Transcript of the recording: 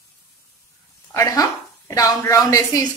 और हम round round ऐसे।